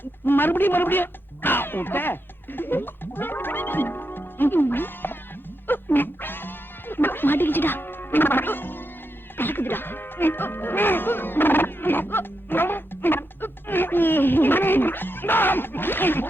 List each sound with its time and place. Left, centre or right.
0.0 s speech: left
5.6 s music: left
9.4 s speech: left